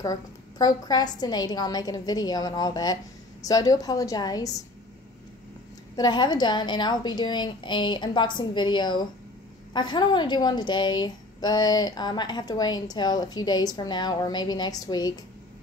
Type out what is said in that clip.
Procrastinating on making a video and all that. So I do apologize. But I have it done, and I'll be doing a unboxing video. I kind of want to do one today, but I might have to wait until a few days from now or maybe next week.